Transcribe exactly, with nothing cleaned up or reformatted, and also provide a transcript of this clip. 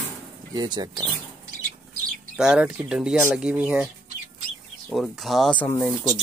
ये चेक करें, पैरट की डंडियाँ लगी हुई हैं और घास हमने इनको।